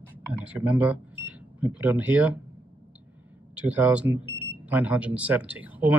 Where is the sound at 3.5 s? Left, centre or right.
Centre.